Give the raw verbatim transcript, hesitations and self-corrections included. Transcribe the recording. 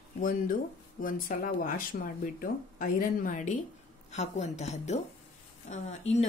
ಒಂದು ಒಂದು ಸಲ ವಾಶ್ ಮಾಡಿಬಿಟ್ಟು ಐರನ್ ಮಾಡಿ ಹಾಕುವಂತಹದ್ದು. ಇನ್ನು.